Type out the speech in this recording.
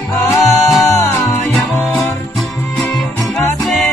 Ay, amor, dejaste.